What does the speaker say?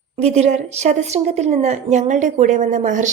വിദുരർ ശതശൃംഗത്തിൽ നിന്ന് ഞങ്ങളുടെ കൂടെ വന്ന മഹർഷി.